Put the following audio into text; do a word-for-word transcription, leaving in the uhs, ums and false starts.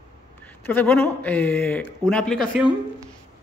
Entonces, bueno, eh, una aplicación.